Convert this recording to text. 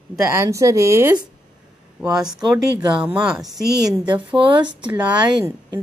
The answer is Vasco da Gama. See in the first line.